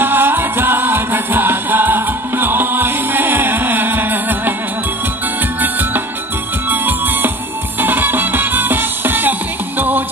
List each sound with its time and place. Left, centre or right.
0.0 s music: right
5.6 s music: right